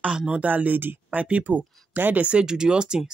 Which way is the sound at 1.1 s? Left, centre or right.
Right.